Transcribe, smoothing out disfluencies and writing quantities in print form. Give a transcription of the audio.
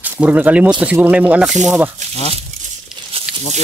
Murag nakalimot na siguro na imong anak si mo ba? Ha?